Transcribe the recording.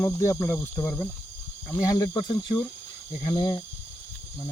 মধ্যে আপনারা বুঝতে পারবেন। আমি 100% শিওর এখানে। মানে।